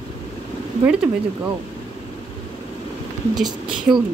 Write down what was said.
Where did the wither go? He just killed me.